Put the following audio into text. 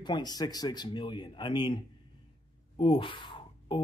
3.66 million. I mean, oof.